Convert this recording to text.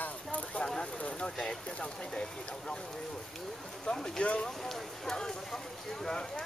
Nó đẹp chứ đâu thấy đẹp gì đâu, rong rêu ở dưới. Tắm là dơ lắm.